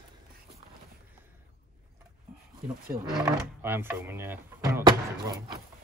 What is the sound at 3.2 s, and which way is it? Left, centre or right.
Speech, centre.